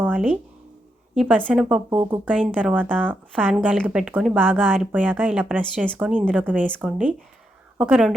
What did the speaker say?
ఈ పచ్చెనపప్పు కుక్ అయిన తర్వాత ఫ్యాన్ గాలికి పెట్టుకొని బాగా ఆరిపోయాక ఇలా ప్రెస్ చేసుకొని ఇందులోకి వేసుకోండి. ఒక 2